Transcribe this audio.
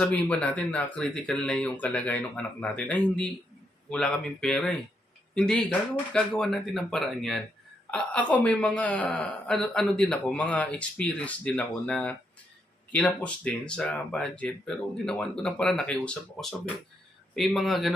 Sabihin ba natin na critical na yung kalagayan ng anak natin? Ay hindi, wala kaming pera eh. Hindi, gagawa natin ng paraan yan. Ako may mga, ano din ako, mga experience din ako na kinapos din sa budget, pero ginawan ko ng paraan, nakiusap ako sa bank. May mga ganun.